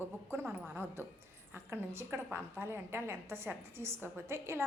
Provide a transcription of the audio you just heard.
బుక్కును మనం అనవద్దు. అక్కడ నుంచి ఇక్కడ పంపాలి అంటే వాళ్ళు ఎంత శ్రద్ధ తీసుకోకపోతే ఇలా.